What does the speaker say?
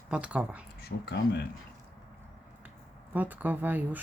Podkowa. Szukamy. Podkowa już.